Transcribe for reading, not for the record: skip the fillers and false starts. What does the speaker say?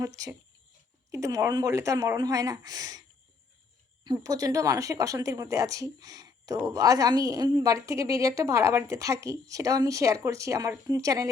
হচ্ছে, কিন্তু মরণ বললে তো আর মরণ হয় না। প্রচণ্ড মানসিক অশান্তির মধ্যে আছি। তো আজ আমি বাড়ির থেকে বেরিয়ে একটা ভাড়া বাড়িতে থাকি, সেটাও আমি শেয়ার করছি আমার চ্যানেলে।